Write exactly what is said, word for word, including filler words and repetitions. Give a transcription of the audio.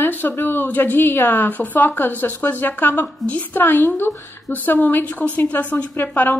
Sobre o dia a dia, fofocas, essas coisas, e acaba distraindo no seu momento de concentração de preparar o